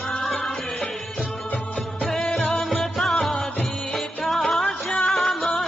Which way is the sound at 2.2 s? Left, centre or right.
Left.